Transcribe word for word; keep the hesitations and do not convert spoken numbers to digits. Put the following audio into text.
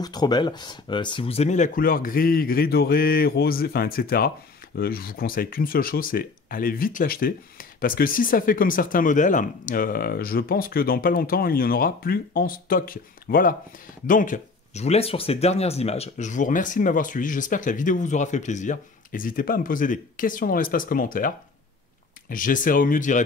Trop belle. Euh, si vous aimez la couleur gris, gris doré, rose, enfin, et cetera, euh, je vous conseille qu'une seule chose, c'est aller vite l'acheter. Parce que si ça fait comme certains modèles, euh, je pense que dans pas longtemps, il n'y en aura plus en stock. Voilà. Donc, je vous laisse sur ces dernières images. Je vous remercie de m'avoir suivi. J'espère que la vidéo vous aura fait plaisir. N'hésitez pas à me poser des questions dans l'espace commentaire. J'essaierai au mieux d'y répondre.